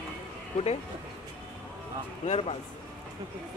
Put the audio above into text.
कुठे? अरबाज.